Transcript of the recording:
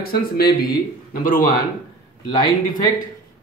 May be number 1, line defect.